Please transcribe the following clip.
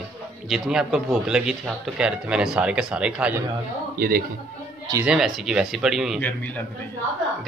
जितनी आपको भूख लगी थी, आप तो कह रहे थे मैंने सारे के सारे खा जाना। ये देखें, चीज़ें वैसी की वैसी पड़ी हुई हैं। गर्मी लग रही है।